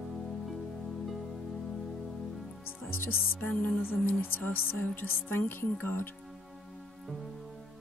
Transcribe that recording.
So let's just spend another minute or so just thanking God.